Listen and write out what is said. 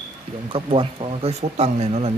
Dòng carbon có cái phốt tăng này nó là.